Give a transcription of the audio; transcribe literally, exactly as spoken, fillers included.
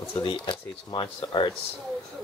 So the S H MonsterArts.